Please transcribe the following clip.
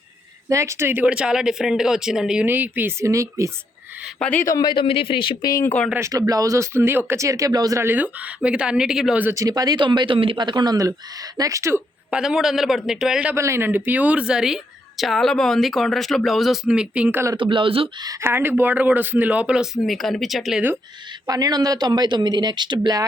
Next ఇది కూడా చాలా డిఫరెంట్గా వచ్చిందండి. Unique piece, unique piece. 1099, free shipping. కాంట్రాస్ట్లో బ్లౌజ్ వస్తుంది. ఒక్క చీరకే బ్లౌజ్ రాలేదు, మిగతా అన్నిటికీ బ్లౌజ్ వచ్చింది. 1099, 1100. నెక్స్ట్ 1300 పడుతుంది. 1299 అండి. ప్యూర్ జరీ, చాలా బాగుంది. కాంట్రాస్ట్లో బ్లౌజ్ వస్తుంది మీకు. పింక్ కలర్తో బ్లౌజు, హ్యాండ్కి బార్డర్ కూడా వస్తుంది. లోపల వస్తుంది, మీకు కనిపించట్లేదు. 1299. Next black.